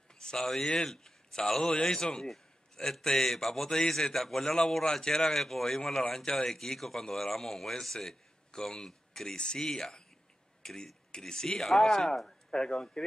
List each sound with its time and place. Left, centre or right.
0.2 s a man's voice: centre